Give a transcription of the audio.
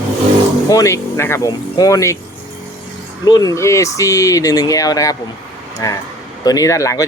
โฮนิกนะครับผมโฮนิก รุ่น AC 11L นะครับผม ตัวนี้ด้านหลังก็